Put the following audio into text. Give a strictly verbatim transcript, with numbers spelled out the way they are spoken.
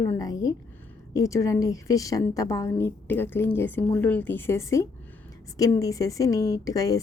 ఉన్నాయి. ఇవి చూడండి, ఫిష్ అంతా బాగా నీట్గా క్లీన్ చేసి, ముళ్ళులు తీసేసి, స్కిన్ తీసేసి నీట్గా.